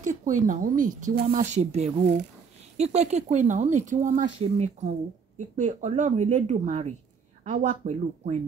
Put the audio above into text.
Kí Queen Naomi kí wọ́n má ṣe bẹ̀rù o, wípé kí Queen Naomi kí wọ́n má ṣe mikàn o, wípé Ọlọ́run Elédùmarè á wà pẹ̀lú Queen.